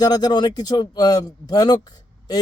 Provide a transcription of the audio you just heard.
যারা যারা অনেক কিছু ভয়ানক।